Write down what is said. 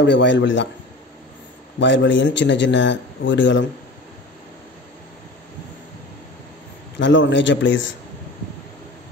அப்படியே வயல்வெளி தான். வயல்வெளியின் சின்ன சின்ன வீடுகளும் நல்ல ஒரு நேச்சர் பிளேஸ்.